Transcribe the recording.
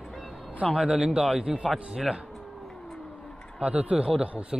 上海的领导已经发急了，发出最后的吼声。